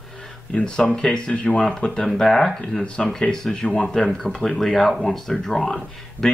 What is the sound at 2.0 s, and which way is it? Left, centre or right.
Speech, centre.